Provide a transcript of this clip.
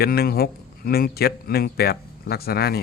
เป็น 16 17 18 ลักษณะนี้